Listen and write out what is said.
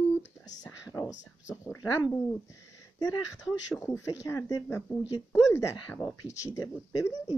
و صحرا سبز و خرم بود. درخت‌ها شکوفه کرده و بوی گل در هوا پیچیده بود. ببینید.